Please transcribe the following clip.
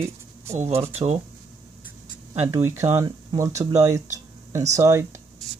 Over 2, and we can multiply it inside.